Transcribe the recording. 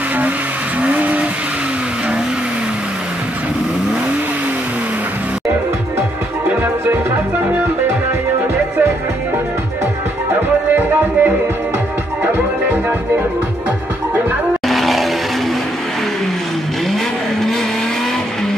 Mina ngizoyithatha ngihambe nayo ngeThekwini. Yabo lengane, yabo lengane. Mina.